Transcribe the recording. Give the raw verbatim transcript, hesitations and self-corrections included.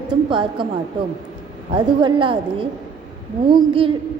பார்க்க மாட்டோம். அதுவல்லாது மூங்கில்.